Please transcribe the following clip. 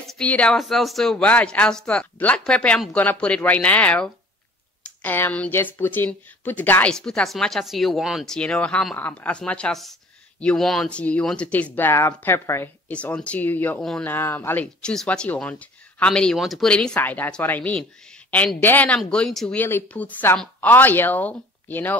Speed ourselves so much. After black pepper, I'm gonna put it right now. Just put as much as you want, you know, as much as you want. You want to taste pepper. It's onto your own, Ali, choose what you want, how many you want to put it inside. That's what I mean. And then I'm going to really put some oil, you know.